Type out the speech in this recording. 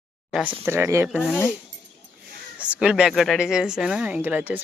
కాస్త రెడీ అయిపోయిందండి. School bag కూడా రెడీ చేసాను. ఇంక వచ్చేసి.